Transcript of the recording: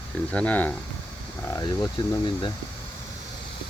괜찮아. 아주 멋진 놈인데.